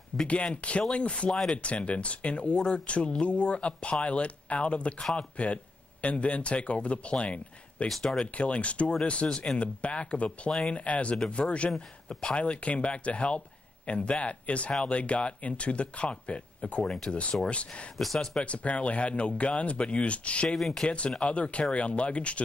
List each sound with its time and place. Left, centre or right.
0.1 s speech: centre
0.6 s speech: left
1.3 s speech: centre
1.6 s speech: left
8.0 s speech: centre
8.4 s speech: left
12.1 s speech: centre
12.4 s a man's voice: left
17.9 s speech: centre
18.4 s speech: left
20.4 s speech: centre
20.8 s speech: left